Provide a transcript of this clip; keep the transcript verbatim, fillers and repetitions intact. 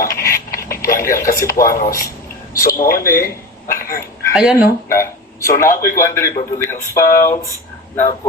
Kuan ang Kasibuanos. So mao ni Ayan, no. Na. So na ako'y kuan diri, Beverly Hills Files, na.